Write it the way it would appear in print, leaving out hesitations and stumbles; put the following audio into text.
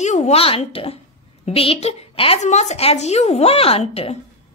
You want. Beat as much as you want.